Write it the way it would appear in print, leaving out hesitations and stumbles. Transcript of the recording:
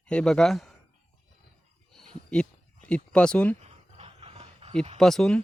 हे बघा, इथपासून.